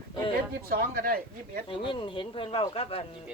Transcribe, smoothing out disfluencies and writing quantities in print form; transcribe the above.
21 22ก็ได้21 ได้ยินเห็นเพิ่นเว้ากับอัน